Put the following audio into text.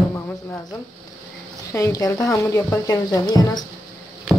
Yoğurmamız lazım. Çengelde hamur yaparken özelliği en az.